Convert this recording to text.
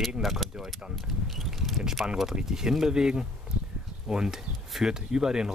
Da könnt ihr euch dann den Spanngurt richtig hinbewegen und führt über den